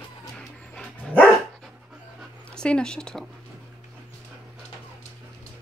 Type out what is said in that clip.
Cena, shut up.